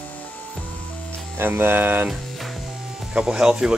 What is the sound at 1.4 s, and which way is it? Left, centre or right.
Speech, right.